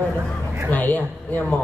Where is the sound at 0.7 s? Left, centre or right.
Left.